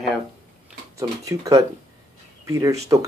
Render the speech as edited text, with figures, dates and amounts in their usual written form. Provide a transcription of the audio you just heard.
Have some Q-cut Peter Stokkebye.